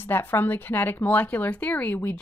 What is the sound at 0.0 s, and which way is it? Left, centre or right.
Speech, left.